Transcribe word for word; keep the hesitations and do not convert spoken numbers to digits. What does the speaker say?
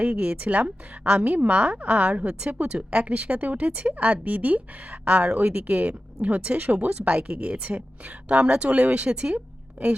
গিয়েছিলাম আমি, মা আর হচ্ছে পুচু এক রিক্সাতে উঠেছি, আর দিদি আর ওইদিকে হচ্ছে সবুজ বাইকে গিয়েছে। তো আমরা চলেও এসেছি। এই।